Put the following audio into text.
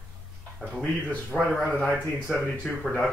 I believe this is right around the 1972 production.